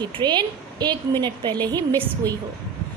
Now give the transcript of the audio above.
Train 1 minute पहले ही miss हुई हो।